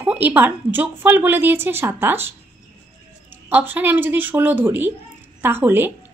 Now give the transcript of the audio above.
এবার যোগফল বলে দিয়েছে 27, অপশানে আমি যদি 16 ধরি তাহলে